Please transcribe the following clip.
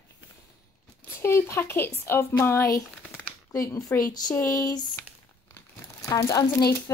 2 packets of my gluten-free cheese, and underneath